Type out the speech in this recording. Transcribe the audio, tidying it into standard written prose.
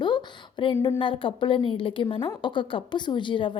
2.5 కప్పుల నీళ్ళకి మనం 1 కప్పు సూజీ రవ్వ.